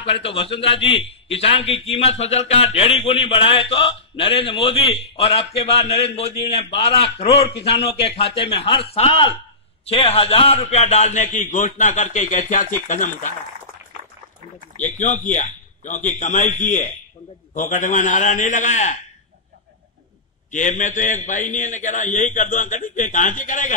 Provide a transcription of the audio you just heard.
करे तो वसुंधरा जी, किसान की कीमत फसल का 1.5 गुनी बढ़ाए तो नरेंद्र मोदी। और अब के बाद नरेंद्र मोदी ने 12 करोड़ किसानों के खाते में हर साल 6000 रुपया डालने की घोषणा करके एक ऐतिहासिक कदम उठाया। ये क्यों किया? क्योंकि कमाई की है, फोकट में नारा नहीं लगाया। जेब में तो एक भाई नहीं है, कह रहा यही कर दूंगा, कभी कहां से करेगा?